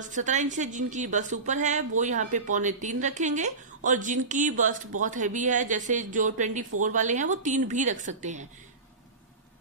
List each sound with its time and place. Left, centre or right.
0.0 s a woman's voice: right